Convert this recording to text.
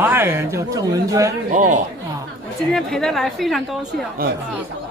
爱人叫郑文娟。哦。啊，我今天陪他来非常高兴。嗯。